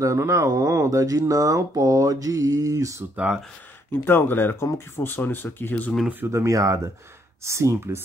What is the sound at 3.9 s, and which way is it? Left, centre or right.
Speech, left.